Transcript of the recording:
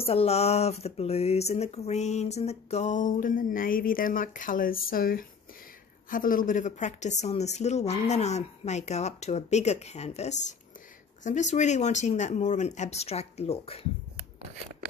I love the blues and the greens and the gold and the navy. They're my colours. So I have a little bit of a practice on this little one, and then I may go up to a bigger canvas because I'm just really wanting that more of an abstract look.